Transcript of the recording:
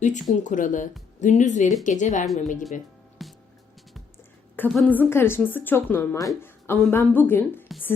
3 gün kuralı, gündüz verip gece vermeme gibi. Kafanızın karışması çok normal ama ben bugün